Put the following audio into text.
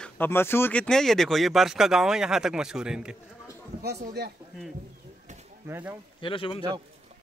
अब मसूर कितने हैं ये देखो, ये बर्फ का गांव है, यहाँ तक मशहूर है इनके। बस हो गया। मैं जाऊँ? Hello Shubham sir.